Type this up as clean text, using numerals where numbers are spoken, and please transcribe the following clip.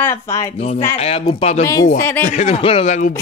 No, no, hay algún pato en Cuba. Venceremos. Bueno, algún.